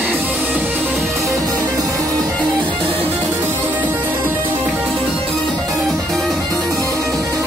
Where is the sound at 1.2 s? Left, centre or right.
Right.